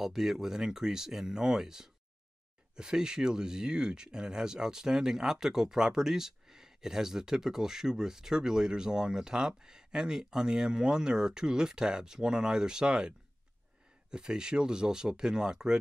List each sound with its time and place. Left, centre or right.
0.0 s speech: centre
14.1 s speech: centre